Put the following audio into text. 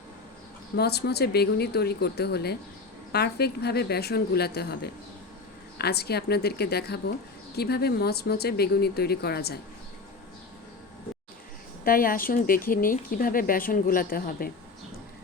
মচমচে বেগুনি তৈরি করতে হলে পারফেক্টভাবে বেসন গুলাতে হবে। আজকে আপনাদেরকে দেখাবো কিভাবে মচমচে বেগুনি তৈরি করা যায়। তাই আসুন দেখে নিই কীভাবে বেসন গুলাতে হবে।